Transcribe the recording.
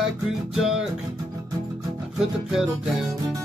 Grew dark, I put the pedal down.